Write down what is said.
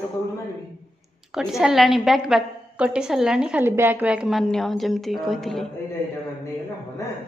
କୋଉଠି ମାରିବି? କଟି ସାରିଲାଣି, ବ୍ୟାକ୍ ବ୍ୟାକ୍ କଟି ସାରିଲାଣି, ଖାଲି ବ୍ୟାକ୍ ବ୍ୟାକ୍ ମାରିନିଅ ଯେମିତି କହିଥିଲି। ଏଇଟା ମାରି ନେଇଗଲେ ହବ ନା?